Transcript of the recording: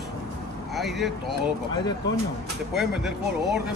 Hay de todo, papá. Hay de Toño. Se pueden vender por orden.